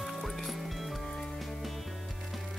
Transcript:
これです。